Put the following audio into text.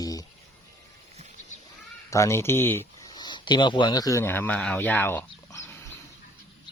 ตอนนี้ที่มาพรวนก็คือเนี่ยครับมาเอาหญ้าออก